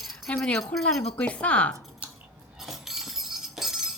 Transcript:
할머니가 콜라를 먹고 있어.